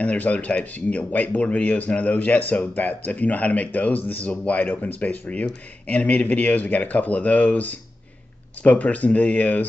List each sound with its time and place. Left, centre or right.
0.0 s speech: left